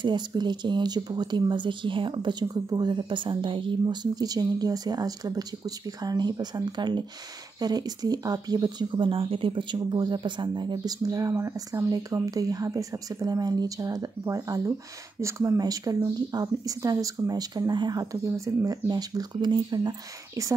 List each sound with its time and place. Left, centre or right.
0.0 s speech: right
7.5 s speech: right
11.1 s speech: right
15.6 s speech: right
18.1 s speech: right
18.9 s speech: right